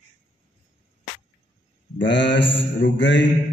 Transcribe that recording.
बस रुक गई।